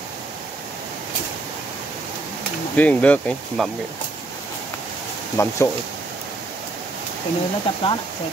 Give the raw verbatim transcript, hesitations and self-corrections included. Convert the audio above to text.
Riêng được ấy, mắm cái mắm trộn. Cái này nó chập đó.